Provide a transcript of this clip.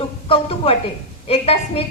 कौतुक वाटे. एकदा स्मित.